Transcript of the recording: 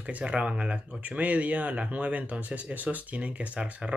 Que cerraban a las 8:30, a las 9, entonces esos tienen que estar cerrados.